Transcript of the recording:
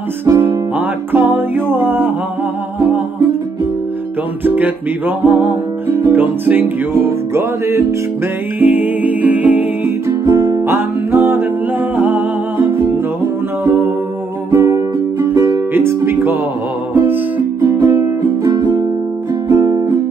I call you up, don't get me wrong, don't think you've got it made. I'm not in love, no, no. It's because.